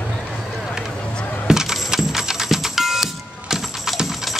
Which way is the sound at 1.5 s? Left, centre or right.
Centre.